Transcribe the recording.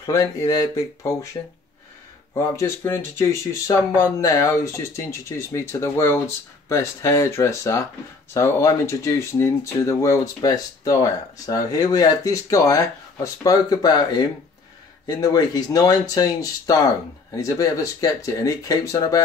Plenty there, big portion. Right, I'm just going to introduce you someone now who's just introduced me to the world's best hairdresser. So I'm introducing him to the world's best diet. So here we have this guy. I spoke about him in the week. He's 19 stone and he's a bit of a skeptic, and he keeps on about